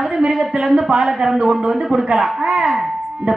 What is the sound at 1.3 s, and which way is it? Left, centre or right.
Speech, right.